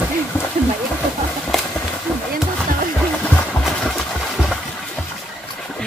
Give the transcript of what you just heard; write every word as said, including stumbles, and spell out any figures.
Mà yên mà yên tốt tao.